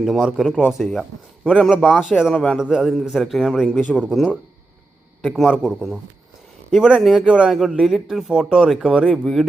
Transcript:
Mark വരും, close ചെയ്യുക. ഇവിടെ നമ്മളെ ഭാഷ ഏതാണ് വേണ്ടത്, അത് നിങ്ങൾക്ക് സെലക്ട് ചെയ്യാൻ. ഇവിടെ ഇംഗ്ലീഷ് കൊടുക്കുന്നു, ടിക്ക് മാർക്ക് കൊടുക്കുന്നു. ഇവിടെ നിങ്ങൾക്ക് ഇവിടെ delete photo recovery video.